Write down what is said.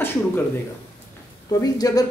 शुरू कर देगा। तो अभी अगर।